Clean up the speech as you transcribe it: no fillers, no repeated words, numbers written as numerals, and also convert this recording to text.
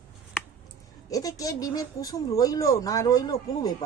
এতে কে ডিমের কুসুম রইলো না রইলো কোনো ব্যাপার।